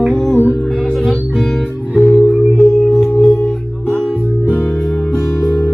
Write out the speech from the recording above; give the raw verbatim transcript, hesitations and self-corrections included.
Ano kasunod?